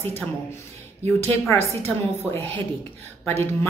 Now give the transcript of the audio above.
Paracetamol. You take paracetamol for a headache, but it